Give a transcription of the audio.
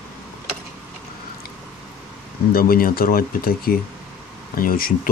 Дабы не оторвать пятаки. Они очень